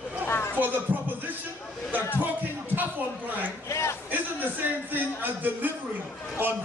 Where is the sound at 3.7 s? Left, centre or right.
Left.